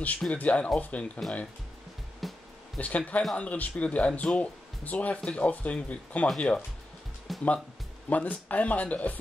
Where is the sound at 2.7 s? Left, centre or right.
Left.